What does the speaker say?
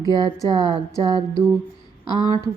ગયા 4, 4 દુ 8.